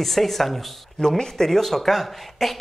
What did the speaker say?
16 años. Lo misterioso acá es